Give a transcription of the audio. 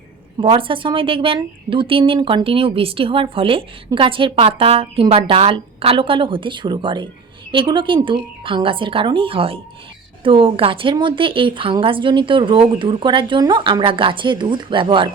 বর্ষার সময় দেখবেন 2-3 দিন কন্টিনিউ বৃষ্টি হওয়ার ফলে গাছের পাতা কিংবা ডাল কালো কালো হতে শুরু করে। এগুলো কিন্তু ফাঙ্গাসের কারণেই হয়। তো গাছের মধ্যে এই ফাঙ্গাসজনিত রোগ দূর করার জন্য আমরা গাছে দুধ ব্যবহার।